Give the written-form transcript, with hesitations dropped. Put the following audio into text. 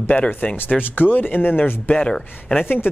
Better things. There's good and then there's better. And I think that